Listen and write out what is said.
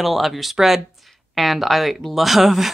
Middle of your spread. And I love